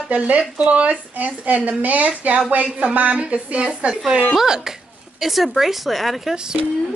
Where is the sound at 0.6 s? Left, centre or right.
Right.